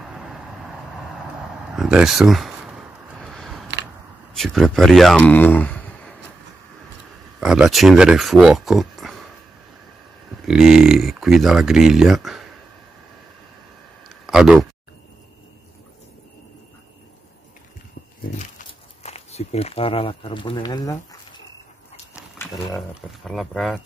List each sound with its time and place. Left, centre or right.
0.0 s vehicle: centre
3.2 s a sound: centre
7.3 s speech: centre
10.4 s speech: centre
14.0 s a sound: centre
18.4 s speech: left
22.4 s speech: centre